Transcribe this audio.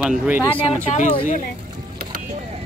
Really so much busy.